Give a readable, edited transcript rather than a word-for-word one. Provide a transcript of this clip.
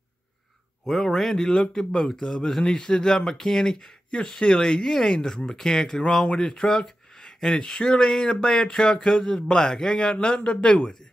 Well, Randy looked at both of us, and he said, "That mechanic, you're silly. You ain't nothing mechanically wrong with this truck. And it surely ain't a bad truck 'cause it's black. Ain't got nothing to do with it."